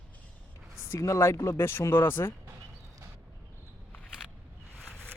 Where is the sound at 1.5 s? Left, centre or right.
Left.